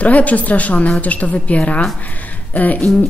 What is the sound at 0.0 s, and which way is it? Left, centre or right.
A woman's voice, left.